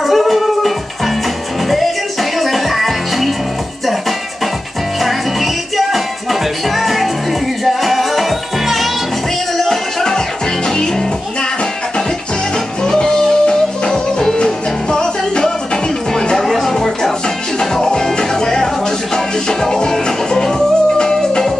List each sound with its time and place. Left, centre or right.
0.0 s music: centre
2.3 s music: centre
5.0 s music: centre
12.8 s music: centre
16.4 s music: centre